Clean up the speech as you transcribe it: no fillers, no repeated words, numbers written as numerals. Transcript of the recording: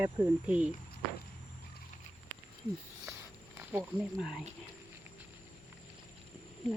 พื้นที่ ปลวกแม่ไม้